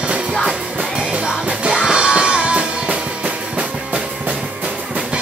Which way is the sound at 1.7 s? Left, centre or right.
Centre.